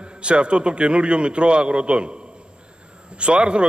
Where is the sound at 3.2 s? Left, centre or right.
Right.